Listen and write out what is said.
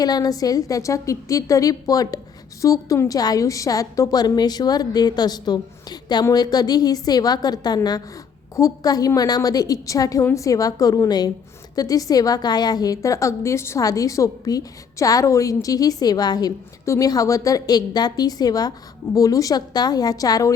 केला नसेल त्याच्या कितीतरी पट सुख तुमच्या आयुष्यात तो परमेश्वर देत असतो. त्यामुळे कधीही सेवा करताना खूप काही मनामध्ये इच्छा ठेवून सेवा करू नये. तर ती सेवा काय आहे, तर अगदी साधी सोपी 4 ओळींची ही सेवा आहे. तुम्ही हवं तर एकदा ती सेवा बोलू शकता. ह्या 4 ओळी.